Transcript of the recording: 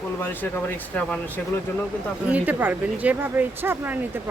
কোল বালিশের cover extra বানান, সেগুলোর জন্য কিন্তু আপনারা নিতে পারবেন, যেভাবে ইচ্ছা আপনারা নিতে পারবেন।